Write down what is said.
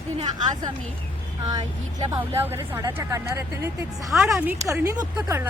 आज आम्ही इथल्या बाहुल्या वगैरे झाडाच्या काढणार आहेत आणि ते झाड आम्ही करणीमुक्त करणार.